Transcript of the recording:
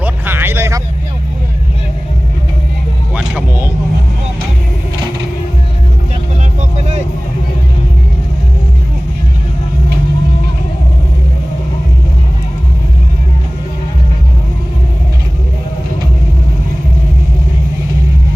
รถหายเลยครับ ควันขโมง จัดประหลัดบอกไปเลย